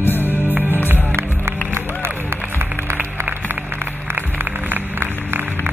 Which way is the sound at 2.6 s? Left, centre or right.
Right.